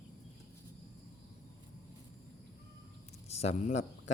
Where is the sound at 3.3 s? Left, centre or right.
Left.